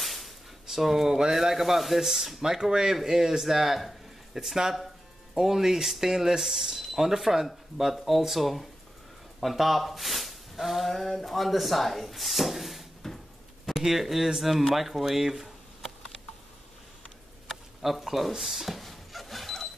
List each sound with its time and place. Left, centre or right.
0.0 s a sound: centre
0.7 s speech: centre
1.0 s speech: right
1.3 s speech: centre
10.9 s speech: centre
13.0 s a sound: centre
13.7 s speech: centre
17.9 s speech: centre
18.8 s power windows: centre